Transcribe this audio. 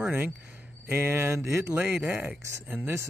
Morning, and it laid eggs. And this